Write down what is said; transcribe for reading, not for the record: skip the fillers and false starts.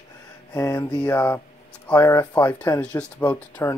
And the IRF510 is just about to turn